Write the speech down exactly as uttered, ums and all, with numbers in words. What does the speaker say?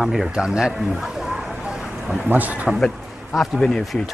Come here have done that, and once, but after you've been here a few.